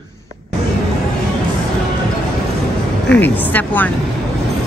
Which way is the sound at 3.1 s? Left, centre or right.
Centre.